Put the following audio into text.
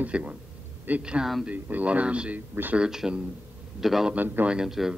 Lengthy one. It can be. With a lot of research and development going into